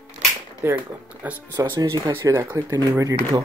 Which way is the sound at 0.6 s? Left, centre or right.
Right.